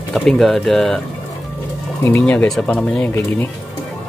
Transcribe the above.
Tapi nggak ada ininya guys, apa namanya yang kayak gini.